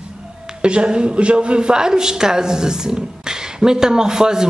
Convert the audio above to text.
Eu já ouvi vários casos assim. Metamorfose.